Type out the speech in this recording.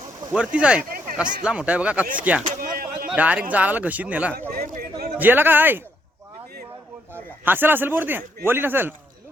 वरतीच आहे. कसला मोठा आहे बघा कचक्या, डायरेक्ट जाळाला घशीत नेला. जेला काय हसेल हसेल बोरते वली नसेल.